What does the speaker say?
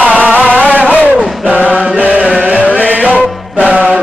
Hi ho, the lily, oh, the